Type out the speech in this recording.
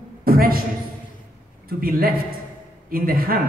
precious to be left in the hands.